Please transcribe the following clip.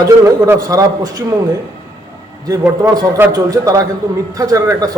গাজল নয়, গোটা সারা পশ্চিমবঙ্গে যে বর্তমান সরকার চলছে তারা কিন্তু মিথ্যাচারের একটা।